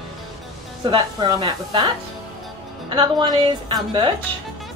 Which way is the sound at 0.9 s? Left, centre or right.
Centre.